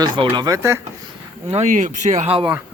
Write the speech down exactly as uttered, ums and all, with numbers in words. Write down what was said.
Wezwał lawetę. No i przyjechała.